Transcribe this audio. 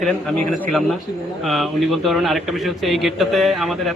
আমি এখানে ছিলাম না, উনি বলতে পারবেন। আরেকটা বিষয় হচ্ছে এই গেটটাতে আমাদের।